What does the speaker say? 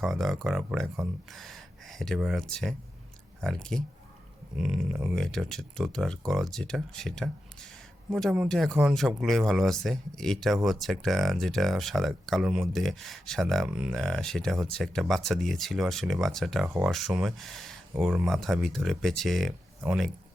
খাওয়া দাওয়া করার পর এখন হেঁটে বেড়াচ্ছে আর কি। এটা হচ্ছে তোতার ক্রস যেটা, সেটা মোটামুটি এখন সবগুলোই ভালো আছে। এটা হচ্ছে একটা যেটা সাদা কালোর মধ্যে সাদা, সেটা হচ্ছে একটা বাচ্চা দিয়েছিল। আসলে বাচ্চাটা হওয়ার সময় ওর মাথা ভিতরে পেঁচে অনেক।